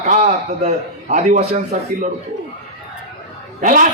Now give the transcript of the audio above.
का आदिवासींसाठी लढतो? याला.